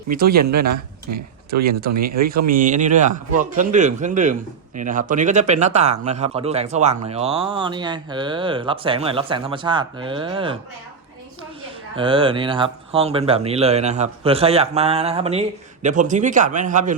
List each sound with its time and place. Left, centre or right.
0.1 s speech: right
2.5 s speech: right
11.9 s speech: centre